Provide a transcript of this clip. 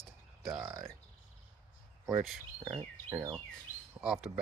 Die. Which, you know, off the